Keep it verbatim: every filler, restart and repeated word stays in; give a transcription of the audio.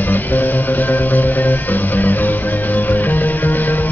(no speech)